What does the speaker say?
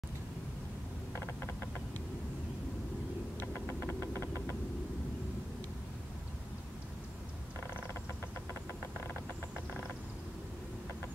(no speech)